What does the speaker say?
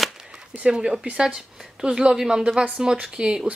I sobie mówię opisać. Tu z Lovi mam dwa smoczki.